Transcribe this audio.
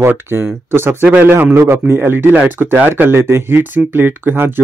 What के हैं। तो सबसे पहले हम लोग अपनी LED lights को तैयार कर लेते हैं heat sink plate के साथ।